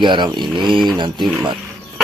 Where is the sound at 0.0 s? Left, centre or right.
Right.